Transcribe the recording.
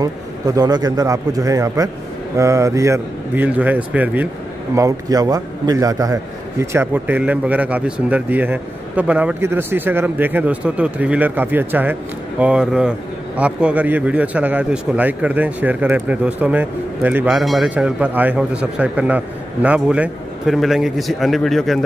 तो दोनों के अंदर आपको जो है यहाँ पर रियर व्हील जो है spare wheel mount किया हुआ मिल जाता है। पीछे आपको टेल लैम्प वगैरह काफ़ी सुंदर दिए हैं। तो बनावट की दृष्टि से अगर हम देखें दोस्तों तो थ्री व्हीलर काफ़ी अच्छा है। और आपको अगर ये वीडियो अच्छा लगा है तो इसको लाइक कर दें, शेयर करें अपने दोस्तों में। पहली बार हमारे चैनल पर आए हो तो सब्सक्राइब करना ना भूलें। फिर मिलेंगे किसी अन्य वीडियो के अंदर।